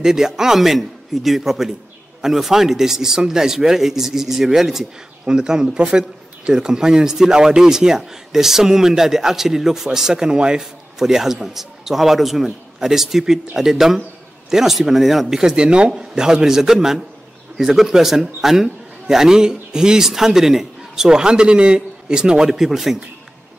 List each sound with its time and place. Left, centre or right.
0.0 s a man's voice: centre